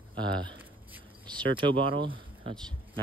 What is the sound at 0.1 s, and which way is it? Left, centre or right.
Speech, centre.